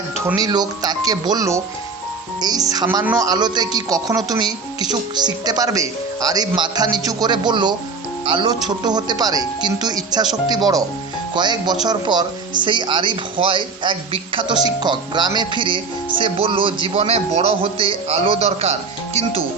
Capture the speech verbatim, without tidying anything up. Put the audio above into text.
ধনী লোক তাকে বলল, এই সামান্য আলোতে কি কখনো তুমি কিছু শিখতে পারবে? আরিফ মাথা নিচু করে বলল, আলো ছোট হতে পারে, কিন্তু ইচ্ছাশক্তি বড়। কয়েক বছর পর সেই আরিফ হয় এক বিখ্যাত শিক্ষক। গ্রামে ফিরে সে বলল, জীবনে বড় হতে আলো দরকার, কিন্তু।